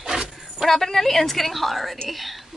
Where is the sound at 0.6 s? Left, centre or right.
Centre.